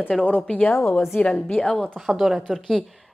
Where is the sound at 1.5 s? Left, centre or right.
Left.